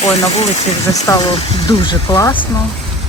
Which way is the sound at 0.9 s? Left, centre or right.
Centre.